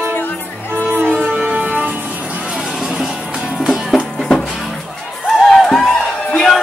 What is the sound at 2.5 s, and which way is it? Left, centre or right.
Vehicle, centre.